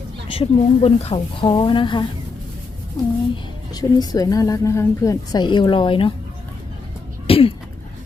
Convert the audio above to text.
ชุดม้งบนเขาค้อนะคะ โอ้ยชุดนี้สวยน่ารักนะคะเพื่อนๆใส่เอวลอยเนาะ